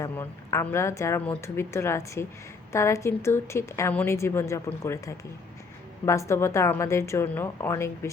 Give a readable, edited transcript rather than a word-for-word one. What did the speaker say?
এমন। আমরা যারা মধ্যবিত্তরা আছি তারা কিন্তু ঠিক এমনই জীবনযাপন করে থাকি। বাস্তবতা আমাদের জন্য অনেক বেশি।